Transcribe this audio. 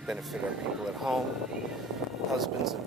Benefit our people at home, husbands and